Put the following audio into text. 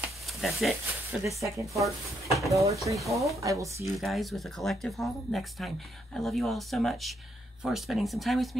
That's it for this second part Dollar Tree haul. I will see you guys with a collective haul next time. I love you all so much for spending some time with me.